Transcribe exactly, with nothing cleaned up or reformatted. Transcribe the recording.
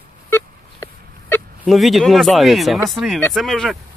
Ну, видит, ну, на сриві, давится. На сриві. Це ми вже.